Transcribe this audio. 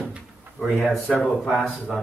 where he has several classes on